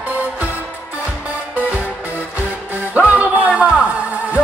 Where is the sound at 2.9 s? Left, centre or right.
Right.